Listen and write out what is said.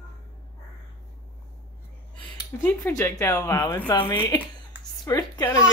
If he projectile vomits on me, I swear to God, I'm